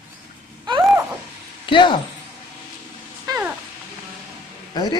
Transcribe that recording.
क्या? अरे।